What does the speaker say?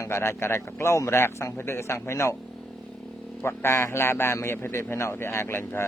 Ka rach ka rach ka klom rak sang phai tê sang phai nô. Kuak ka hla ba ma phai tê phai nô ti ak leng ka.